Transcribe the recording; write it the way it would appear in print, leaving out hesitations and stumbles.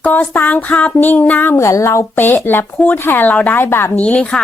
ก็สร้างภาพนิ่งหน้าเหมือนเราเป๊ะ และพูดแทนเราได้แบบนี้เลยค่ะ